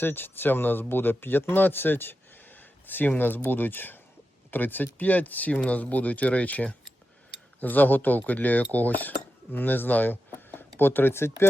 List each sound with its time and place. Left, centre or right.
0.0 s speech: left